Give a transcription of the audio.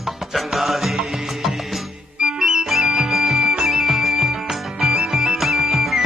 ചങ്ങാതി.